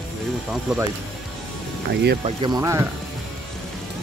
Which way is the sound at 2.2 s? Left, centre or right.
Centre.